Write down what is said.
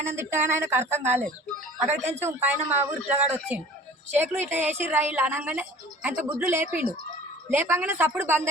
ఆయన తిట్టగానే ఆయనకు అర్థం కాలేదు. అక్కడికి నుంచి ఇంకో ఆయన మా ఊరు పిల్లగాడు వచ్చిండు. షేక్లు ఇట్లా చేసిర్రా వీళ్ళు అనగానే ఆయన గుడ్లు లేపిండు. లేపంగానే సప్పుడు బంద్.